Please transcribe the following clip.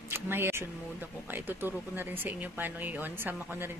May action mode ako. Kaya ituturo ko na rin sa inyo paano i-on. Sama ko na rin.